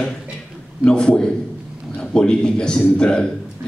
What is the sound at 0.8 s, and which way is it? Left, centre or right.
A man's voice, centre.